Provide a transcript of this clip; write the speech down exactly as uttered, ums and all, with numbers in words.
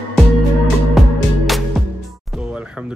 तो अल्हम्दुलिल्लाह।